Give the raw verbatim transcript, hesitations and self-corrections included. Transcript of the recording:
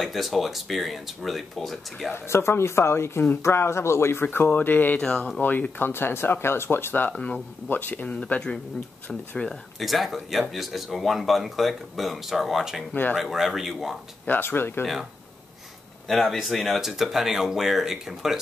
Like this whole experience really pulls it together. So from your phone, you can browse, have a look at what you've recorded, or all your content, and say, okay, let's watch that, and we'll watch it in the bedroom and send it through there. Exactly. Yep. Just it's a one button click, boom, start watching Yeah. right wherever you want. Yeah, that's really good. Yeah. And obviously, you know, it's, it's depending on where it can put it.